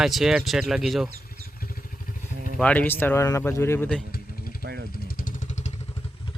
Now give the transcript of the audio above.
છેટ છેટ લાગી જો વાડી વિસ્તાર વાળાના બાજુ રે બધે. ઉપાડ્યો જ નહીં.